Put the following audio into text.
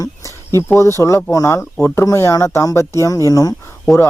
இப்போது சொல்லப்போனால் ஒற்றுமையான தாம்பத்தியம் என்னும் ஒரு